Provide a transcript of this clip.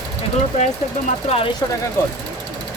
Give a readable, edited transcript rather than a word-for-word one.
এগুলোর প্রাইস থাকবে মাত্র 250 টাকা গজ।